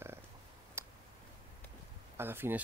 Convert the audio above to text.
Alla fine.